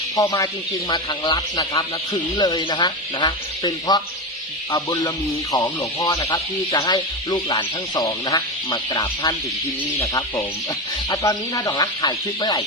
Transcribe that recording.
พอมาจริงๆมาทางลัดนะครับนะถึงเลยนะฮะนะฮะเป็นเพราะ บุญมีของหลวงพ่อนะครับ ที่จะให้ลูกหลานทั้งสองนะฮะมากราบท่านถึงที่นี่นะครับผม ตอนนี้นะดอกรักถ่ายคลิปไว้หลาย